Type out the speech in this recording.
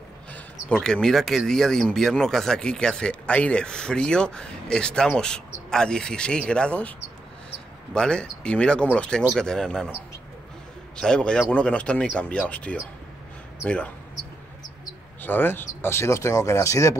Porque mira qué día de invierno que hace aquí, que hace aire frío. Estamos a 16 grados, ¿vale? Y mira cómo los tengo que tener, nano. ¿Sabes? Porque hay algunos que no están ni cambiados, tío. Mira. ¿Sabes? Así los tengo que tener. Así de